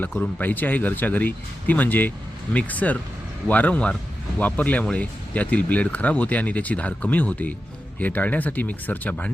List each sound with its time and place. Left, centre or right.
0.2 s speech: left